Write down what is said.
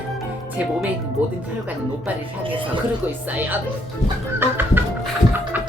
제 몸에 있는 모든 혈관은 오빠를 향해서 흐르고 있어요.